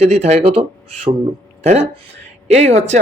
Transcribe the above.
দিয়ে থাকে কত? 0, তাই না? এই হচ্ছে।